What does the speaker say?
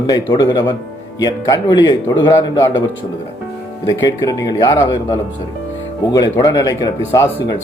உன்னை தொடுகிறவன் என் கண்வெளியை தொடுகிறான் என்று ஆண்டவர் சொல்லுகிறார். இதை கேட்கிற நீங்கள் யாராக இருந்தாலும் சரி, உங்களை தொட நினைக்கிற பிசாசுகள்.